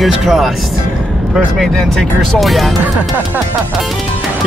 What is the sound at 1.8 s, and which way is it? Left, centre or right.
Speech, centre.